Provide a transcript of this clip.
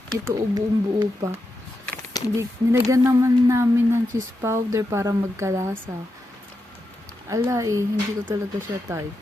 Ito, buong buo pa. Hindi, nilagyan naman namin ng cheese powder para magkalasa. Ala eh, hindi ko talaga siya type.